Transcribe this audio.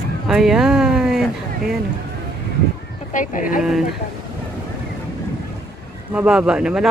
Ayan. Ayan. Ayan. Mababa na.